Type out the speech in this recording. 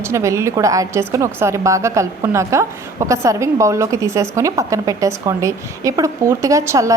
వెల్లుల్లి కూడా యాడ్ చేసుకుని ఒకసారి బాగా కలుపుకున్నాక ఒక సర్వింగ్ బౌల్లోకి తీసేసుకొని పక్కన పెట్టేసుకోండి. ఇప్పుడు పూర్తిగా